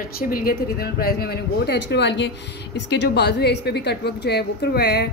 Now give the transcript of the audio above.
अच्छे मिल गए थे रीजनेबल प्राइस में, मैंने वो अटैच करवा लिए। इसके जो बाजू है इस पर भी कटवर्क जो है वो करवाया है।